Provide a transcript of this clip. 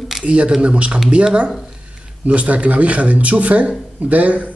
Y ya tendremos cambiada nuestra clavija de enchufe de